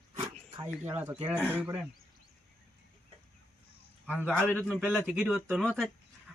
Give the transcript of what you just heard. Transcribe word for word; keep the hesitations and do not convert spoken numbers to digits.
ખાઈ કેળા તો કેળા જ કરવી પડે ને. આમ તો આવી રીતનું પહેલાથી કર્યું હોત તો ન થાય.